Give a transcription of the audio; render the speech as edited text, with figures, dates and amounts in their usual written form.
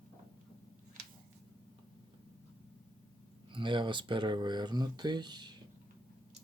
Евас перевернутий.